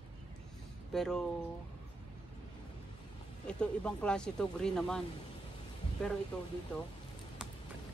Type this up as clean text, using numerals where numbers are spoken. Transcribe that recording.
Pero ito ibang klase to, green naman. Pero ito dito.